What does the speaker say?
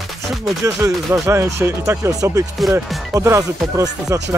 Wśród młodzieży zdarzają się i takie osoby, które od razu po prostu zaczynają.